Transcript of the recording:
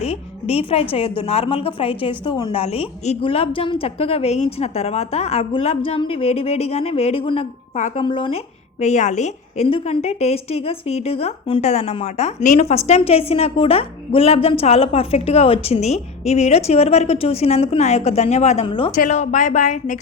Deep fry చేయొద్దు, నార్మల్గా fry చేస్తూ ఉండాలి. ఈ గులాబ్ జామున్ చక్కగా వేయించిన తర్వాత ఆ గులాబ్ జాముని వేడివేడిగానే వేడిగున్న పాకంలోనే వేయాలి. ఎందుకంటే టేస్టీగా స్వీట్గా ఉంటుందన్నమాట. నేను ఫస్ట్ టైం చేసినా కూడా గులాబ్ జామ్ చాలా పర్ఫెక్ట్గా వచ్చింది. ఈ వీడియో చివరి వరకు చూసినందుకు నా యొక్క ధన్యవాదములు. చలో, bye bye. Next.